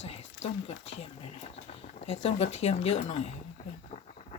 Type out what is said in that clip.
ใส่ต้นกระเทียมเลยนะใส่ต้นกระเทียมเยอะหน่อยเพื่อน